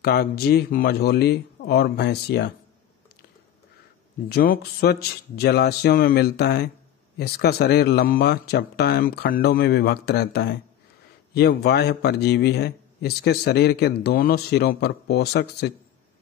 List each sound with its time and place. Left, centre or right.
0.0 s speech: left
4.3 s a man's voice: left